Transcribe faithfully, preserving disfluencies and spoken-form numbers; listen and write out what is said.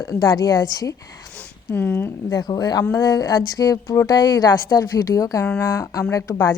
দাঁড়িয়ে আছি। দেখো, আমাদের আজকে পুরোটাই রাস্তার ভিডিও, কেননা আমরা একটু বাজার।